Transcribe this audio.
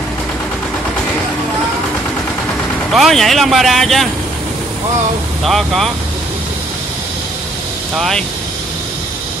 Có nhảy lambada chứ? Có. Có. Rồi.